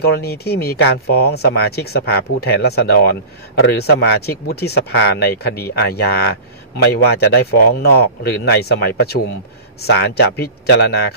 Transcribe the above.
กรณีที่มีการฟ้องสมาชิกสภาผู้แทนราษฎรหรือสมาชิกวุฒิสภาในคดีอาญาไม่ว่าจะได้ฟ้องนอกหรือในสมัยประชุมศาลจะพิจารณา